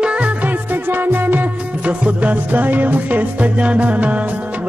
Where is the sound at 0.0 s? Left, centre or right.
Right.